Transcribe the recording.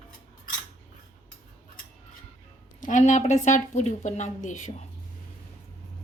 આને આપણે સાટપુરી ઉપર નાખી દઈશું.